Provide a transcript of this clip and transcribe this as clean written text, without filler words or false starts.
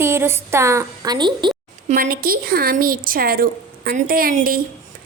తీరుస్తా అని మనకి హామీ ఇచ్చారు. అంతే అండి.